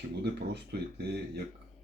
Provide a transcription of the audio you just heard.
Чи буде просто йти як.